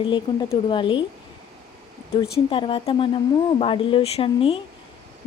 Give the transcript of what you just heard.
లేకుండా తుడవాలి. తుడిచిన తర్వాత మనము బాడీ లోషన్ని.